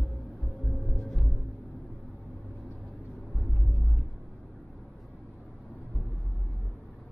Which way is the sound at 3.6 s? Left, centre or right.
Centre.